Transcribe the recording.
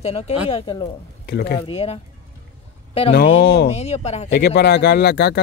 Usted no quería que lo abriera. Pero no, medio, para sacar. Es que para sacar la caca.